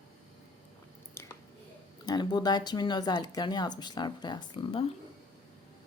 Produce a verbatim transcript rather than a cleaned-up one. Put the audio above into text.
Yani buğday çiminin özelliklerini yazmışlar buraya aslında.